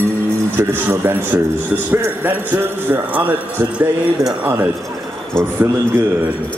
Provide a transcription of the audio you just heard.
Traditional dancers. The spirit dancers, they're on it today. They're on it. We're feeling good.